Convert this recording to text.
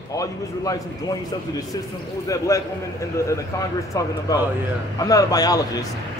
All you Israelites who join yourself to the system. What was that black woman in the Congress talking about? Oh, yeah. I'm not a biologist.